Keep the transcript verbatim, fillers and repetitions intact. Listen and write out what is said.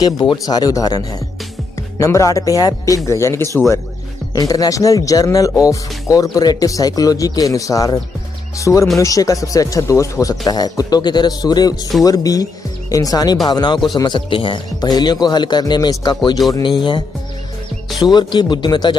के बहुत सारे उदाहरण हैं। नंबर आठ पे है पिग यानी कि सुअर। International Journal of Cooperative Psychology के अनुसार सुअर मनुष्य का सबसे अच्छा दोस्त हो सकता है। कुत्तों की तरह सूर्य सुअर भी इंसानी भावनाओं को समझ सकते हैं। पहेलियों को हल करने में इसका कोई जोड़ नहीं है। सुअर की बुद्धिमत्ता।